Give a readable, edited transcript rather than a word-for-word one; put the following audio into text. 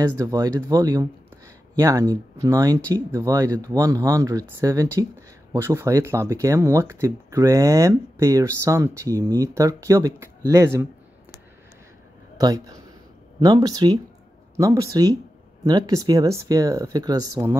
Divided volume، يعني 90 divided 170، وأشوف هيطلع بكام، واكتب gram per centimeter cubic لازم. طيب، number 3، number 3 نركز فيها بس، فيها فكرة صغننة.